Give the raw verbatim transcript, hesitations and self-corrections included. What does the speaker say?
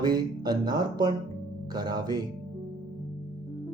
अन्नार्पण करावे.